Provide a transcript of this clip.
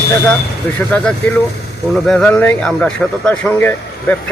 টাকা, 200 টাকা কিলো, কোনো ভেজাল নেই। আমরা সততার সঙ্গে ব্যবসা।